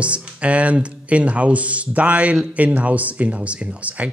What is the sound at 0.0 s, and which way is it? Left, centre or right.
Speech, right.